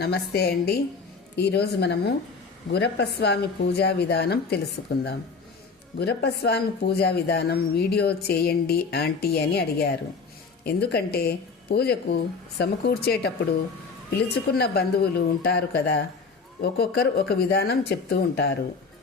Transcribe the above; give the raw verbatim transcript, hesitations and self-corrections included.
నమస్తే అండి. ఈరోజు మనము గురప్పస్వామి పూజా విధానం తెలుసుకుందాం. గురప్పస్వామి పూజా విధానం వీడియో చేయండి ఆంటీ అని అడిగారు. ఎందుకంటే పూజకు సమకూర్చేటప్పుడు పిలుచుకున్న బంధువులు ఉంటారు కదా, ఒక్కొక్కరు ఒక విధానం చెప్తూ ఉంటారు.